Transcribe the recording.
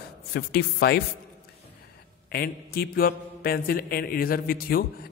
55, and keep your pencil and eraser with you.